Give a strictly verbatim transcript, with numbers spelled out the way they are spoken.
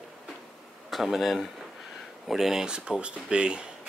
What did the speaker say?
Coming in where they ain't supposed to be.